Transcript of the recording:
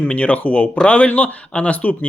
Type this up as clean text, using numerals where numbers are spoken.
Мені рахував правильно, а наступні.